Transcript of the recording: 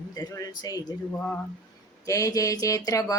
எழுந்தருள் செய்திடுவார். ஜெய ஜெய சேத்திரபா.